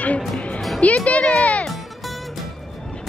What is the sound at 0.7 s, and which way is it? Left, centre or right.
Music, left.